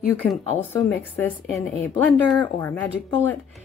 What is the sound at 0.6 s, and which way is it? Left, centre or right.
A woman's voice, centre.